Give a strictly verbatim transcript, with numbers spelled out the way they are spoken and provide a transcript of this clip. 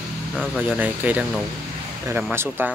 Đó, và giờ này cây đang nụ. Đây là mã số tám.